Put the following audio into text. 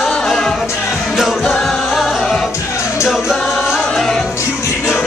No love, no love. You get no.